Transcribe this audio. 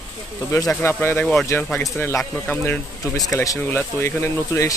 তো ভিউয়ার্স, এখন আপনাকে দেখবো অরিজিনাল পাকিস্তানের লাখনৌ কামদানি টু পিস কালেকশনগুলো। তো এখানে নতুন এই